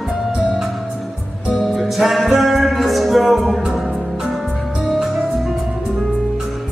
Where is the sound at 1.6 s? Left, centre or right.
Centre.